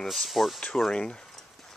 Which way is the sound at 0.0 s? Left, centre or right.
Centre.